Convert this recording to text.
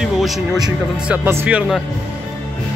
Очень-очень атмосферно.